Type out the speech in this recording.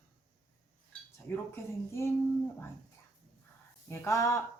자, 이렇게 생긴 와인입니다. 얘가